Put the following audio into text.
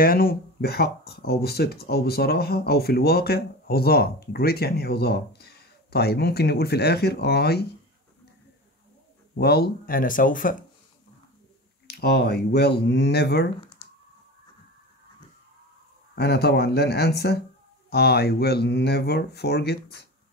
كانوا بحق أو بصدق أو بصراحة أو في الواقع عظام. Great يعني عظام. طيب، ممكن نقول في الآخر I will، أنا سوف، I will never، أنا طبعا لن أنسى، I will never forget.